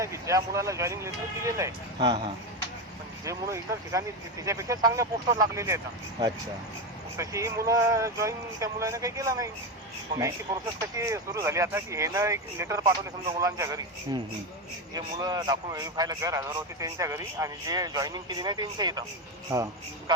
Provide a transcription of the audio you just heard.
की ज्या मुलाला जॉईनिंग लेटर दिलेलं आहे, हां हां पण जे मुलं इतर ठिकाणी त्याच्यापेक्षा चांगल्या पोस्टवर लागलेले आहेत, तशी ही मुलं जॉईन त्या मुलाने काही केलं नाही. मग नाही. याची प्रोसेस कशी सुरू झाली आता की हेनं एक लेटर पाठवले समजा मुलांच्या घरी, जे मुलं डॉक्युमेंट व्हेरीफायला गैरहजर होते त्यांच्या घरी आणि जे जॉईनिंग केली नाही त्यांच्या इथं.